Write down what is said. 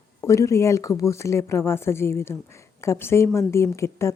ഒരു റിയാൽ ഖുബൂസിലെ പ്രവാസ ജീവിതം. കബ്സയും മന്തിയും കിട്ടാത്ത.